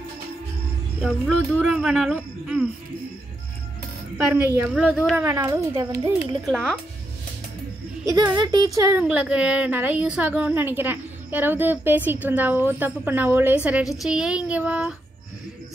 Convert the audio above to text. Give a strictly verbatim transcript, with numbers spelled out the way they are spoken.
எவ்வளோ தூரம் வேணாலும் ம் பாருங்கள், எவ்வளோ தூரம் வேணாலும் இதை வந்து இழுக்கலாம். இது வந்து டீச்சர் உங்களுக்கு நல்லா யூஸ் ஆகும்னு நினைக்கிறேன். யாராவது பேசிக்கிட்டு இருந்தாவோ தப்பு பண்ணாவோ லேசர் அடித்து ஏ இங்கே வா.